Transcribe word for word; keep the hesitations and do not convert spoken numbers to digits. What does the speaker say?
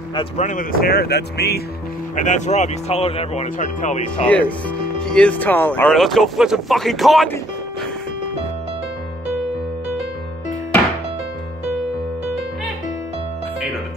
That's Brennan with his hair. That's me. And that's Rob. He's taller than everyone. It's hard to tell, but he's taller. He is. He is taller. All right, let's go flip some fucking cotton. Eight out of